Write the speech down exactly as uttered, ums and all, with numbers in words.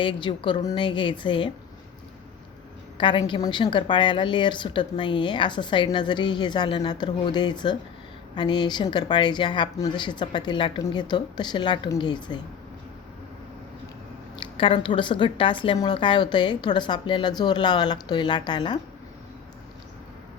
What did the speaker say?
एकजीव करून नाही घ्यायचं आहे, कारण की मग शंकरपाळ्याला लेअर सुटत नाही आहे. असं साईडनं जरी हे झालं ना तर होऊ द्यायचं. आणि शंकरपाळे जे आहे आपण जशी चपाती लाटून घेतो तसे लाटून घ्यायचं आहे, कारण थोडंसं घट्ट असल्यामुळं काय होतं आहे, थोडंसं आपल्याला जोर लावावा लागतो आहे लाटायला.